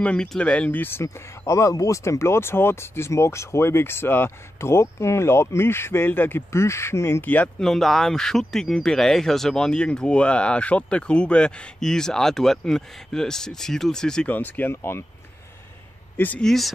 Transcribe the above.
Wir mittlerweile wissen. Aber wo es den Platz hat, das mag es halbwegs trocken, Laubmischwälder, Gebüschen, in Gärten und auch im schuttigen Bereich, also wenn irgendwo eine Schottergrube ist, auch dort siedelt sie sich ganz gern an. Es ist